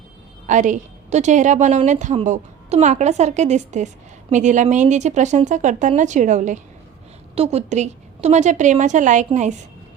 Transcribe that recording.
अरे, तू चेहरा बनवणे थांबव, तू माकडासारखे दिसतेस. मी तिला मेहंदीची प्रशंसा करताना चिडवले. तू कुत्री, तू माझ्या प्रेमाच्या लायक नाहीस.